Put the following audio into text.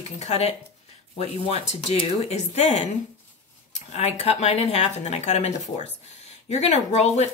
You can cut it. What you want to do is then I cut mine in half and then I cut them into fours. You're going to roll it.